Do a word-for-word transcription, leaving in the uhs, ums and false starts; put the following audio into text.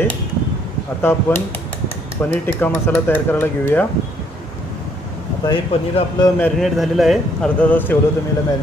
आता आपण पनीर टिक्का मसाला तयार करायला घेऊया. आता हे पनीर आपलं मॅरिनेट झालेलं आहे, अर्धा तास ठेवलं होतं मी याला मॅरिनेट.